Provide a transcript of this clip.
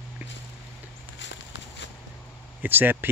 It's that